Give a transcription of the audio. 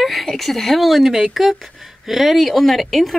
Ik zit helemaal in de make-up. Ready om naar de intra.